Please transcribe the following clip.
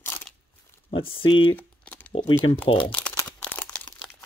Let's see what we can pull.